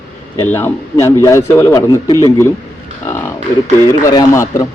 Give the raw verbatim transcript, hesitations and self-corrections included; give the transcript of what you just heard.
എല്ലാം ഞാൻ വിചാരിച്ച പോലെ വളർന്നിട്ടില്ലെങ്കിലും ആ, ഒരു പേര് പറയാൻ മാത്രം.